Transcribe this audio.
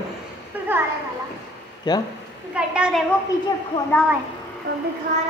क्या? गड्ढा देखो पीछे खोदा हुआ है तो दिखा।